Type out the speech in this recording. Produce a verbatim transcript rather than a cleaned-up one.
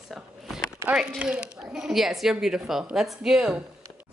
So, all right. Beautiful. Yes, you're beautiful. Let's go.